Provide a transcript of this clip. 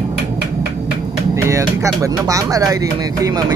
Thì cái khăn bẩn nó bám ở đây thì khi mà mình